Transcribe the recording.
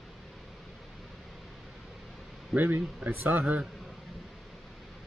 Maybe. I saw her.